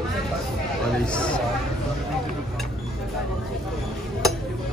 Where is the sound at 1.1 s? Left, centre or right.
Centre.